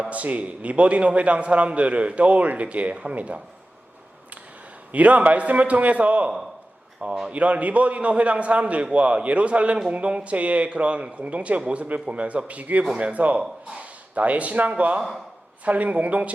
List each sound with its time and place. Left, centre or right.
0.0 s a man's voice: right
4.9 s a man's voice: right